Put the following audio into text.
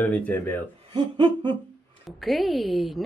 Niet in beeld. Oké.